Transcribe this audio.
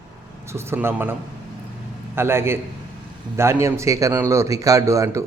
చూస్తున్నాం మనం. అలాగే ధాన్యం సేకరణలో రికార్డు అంటూ.